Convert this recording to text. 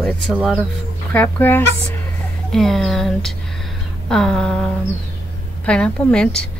It's a lot of crabgrass and pineapple mint.